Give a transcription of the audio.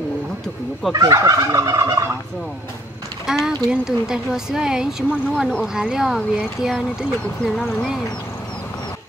Hnub twg kuv yuav koj kiag koj txiv los kuv hav xwb. Ab, kuv yog tus tais hluas xwb, yeej tsis muaj hnub uas nws ua hav li os, vim hais tias nws twb yuav kuv niam laus lawm ne.